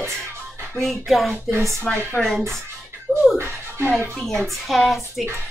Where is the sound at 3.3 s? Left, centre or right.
Right.